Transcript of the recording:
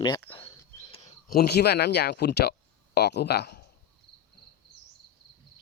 เนี้ย คุณคิดว่าน้ำยางคุณจะออกหรือเปล่า?